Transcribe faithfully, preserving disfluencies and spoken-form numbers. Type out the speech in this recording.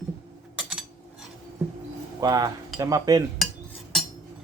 กว่าจะมาเป็น